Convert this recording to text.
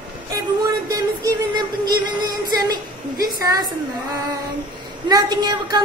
Every one of them is giving up and giving in to me. This house of mine. Nothing ever comes.